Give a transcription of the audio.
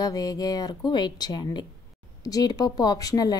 వేగే వరకు వెయిట్ చేయండి. జీడిపప్పు ఆప్షనల్.